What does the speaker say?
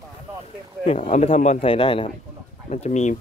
เนี่ยเอาไปทำบอนไซได้นะครับ มันจะมี